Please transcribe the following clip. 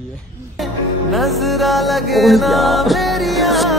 नजरा लगे ना मेरी।